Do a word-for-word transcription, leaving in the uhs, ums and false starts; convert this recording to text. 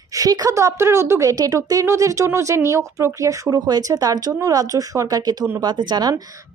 শিক্ষা দপ্তরের উদ্যোগে টেট উত্তীর্ণদের জন্য যে নিয়োগ প্রক্রিয়া শুরু হয়েছে, তার জন্য রাজ্য সরকারকে ধন্যবাদ জানান।